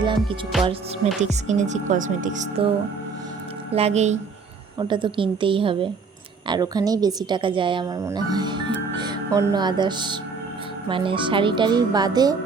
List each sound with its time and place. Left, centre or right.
0.0 s music: centre
1.2 s speech: centre
3.7 s a woman's voice: centre